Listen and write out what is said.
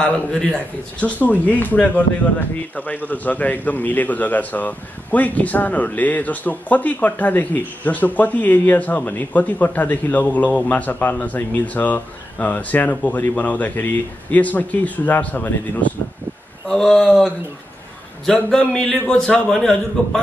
पालन गरिराखेको छु। जस्तो यही कुरा गर्दै गर्दाखेरि तपाईँको त जग्गा एकदम मिलेको जग्गा छ। कोही किसानहरूले जस्तो कति कट्ठादेखि, जस्तो कति एरिया छ भने कति कट्ठादेखि लगभग लगभग माछा पाल्न चाहिँ मिल्छ सानो पोखरी बनाउँदाखेरि, यसमा केही सुझाव छ भने दिनुहोस् न। अब जग्गा मिलेको छ भने हजुरको।